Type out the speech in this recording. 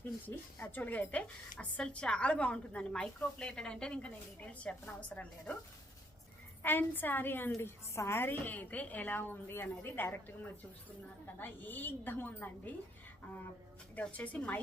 యాక్చువల్గా అయితే అస్సలు చాలా బాగుంటుందండి. మైక్రో ప్లేటెడ్ అంటే ఇంకా నేను డీటెయిల్స్ చెప్పనవసరం లేదు. అండ్ శారీ అండి, శారీ అయితే ఎలా ఉంది అనేది డైరెక్ట్గా మీరు చూస్తున్నారు కదా, ఏకదమ్ ఉందండి. ఇది వచ్చేసి.